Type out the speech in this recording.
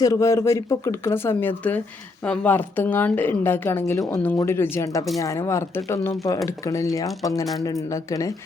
ചെറുപയർ പരിപ്പൊക്കെ എടുക്കുന്ന സമയത്ത് വറുത്തങ്ങാണ്ട് ഉണ്ടാക്കുകയാണെങ്കിൽ ഒന്നും കൂടി രുചിയുണ്ട്. അപ്പോൾ ഞാൻ വറുത്തിട്ടൊന്നും ഇപ്പോൾ എടുക്കണില്ല. അപ്പം അങ്ങനാണ്ട് ഉണ്ടാക്കണേ.